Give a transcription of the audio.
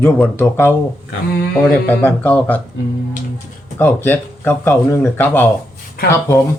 อยู่บนตัวเก่า ครับ เพราะได้ไปบ้านเก่ากับ 97 กับ 91 นี่กลับเอา ครับผม